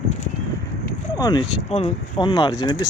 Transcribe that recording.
Onun haricinde bir